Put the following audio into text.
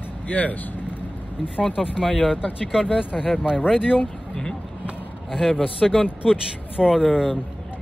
Yes. In front of my tactical vest, I have my radio. I have a second pouch for the